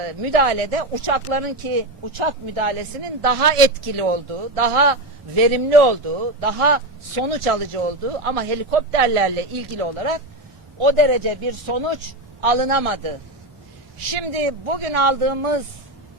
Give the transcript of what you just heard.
Müdahalede uçakların ki uçak müdahalesinin daha etkili olduğu, daha verimli olduğu, daha sonuç alıcı olduğu ama helikopterlerle ilgili olarak o derece bir sonuç alınamadı. Şimdi bugün aldığımız